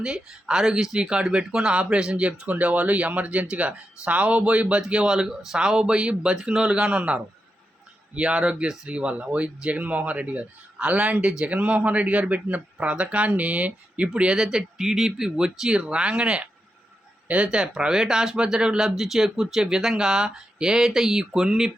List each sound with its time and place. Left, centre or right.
0.0 s speech: centre